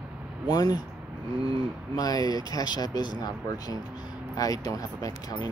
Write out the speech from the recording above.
One, my Cash App is not working. I don't have a bank account.